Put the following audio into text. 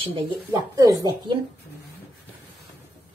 Şimdi yap, özleteyim.